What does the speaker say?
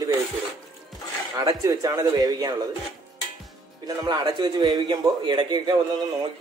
വേവിച്ചെടുക്കും. അടച്ചു വെച്ചാണ് ഇത് വേവിക്കാനുള്ളത്. പിന്നെ നമ്മൾ അടച്ചു വെച്ച് വേവിക്കുമ്പോൾ ഇടയ്ക്കൊക്കെ ഒന്നൊന്ന് നോക്കി.